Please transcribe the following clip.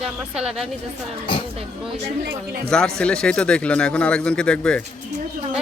আমার ছেলেটা নিজের ছেলের মতন দেখবো। যার ছেলে সেই তো দেখলো না, এখন আরেকজনকে দেখবে।